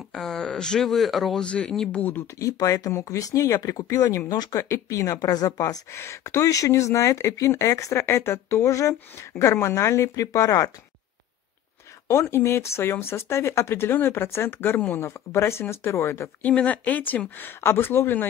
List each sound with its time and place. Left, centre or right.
0.1 s speech: centre
1.4 s speech: centre
2.3 s speech: left
5.9 s speech: left
12.1 s speech: left
16.4 s speech: centre